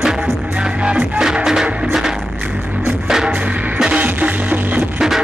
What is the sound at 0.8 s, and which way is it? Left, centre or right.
Music, right.